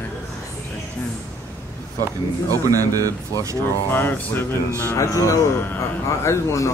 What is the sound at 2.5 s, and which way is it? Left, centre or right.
Speech, right.